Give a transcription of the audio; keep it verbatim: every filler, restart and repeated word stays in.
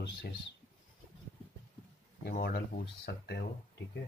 ये मॉडल पूछ सकते हो, ठीक है।